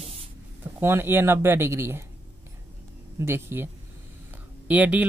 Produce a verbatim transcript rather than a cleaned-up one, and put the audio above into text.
तो कोण ए नब्बे डिग्री है। देखिए ए डी।